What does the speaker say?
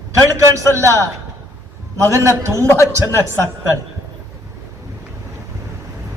ಕಣ್ ಕಾಣಿಸಲ್ಲ, ಮಗನ್ನ ತುಂಬಾ ಚೆನ್ನಾಗಿ ಸಾಕ್ತಾಳೆ.